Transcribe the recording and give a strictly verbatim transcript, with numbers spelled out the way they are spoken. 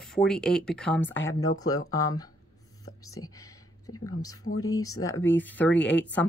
forty-eight becomes, I have no clue. Um, let's see, fifty becomes forty, so that would be thirty-eight something.